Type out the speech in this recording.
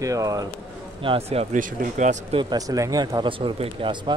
और यहाँ से आप रीशेड्यूल करा सकते हो, पैसे लेंगे 1800 रुपये के आसपास।